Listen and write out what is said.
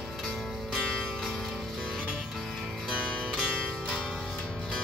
(no speech)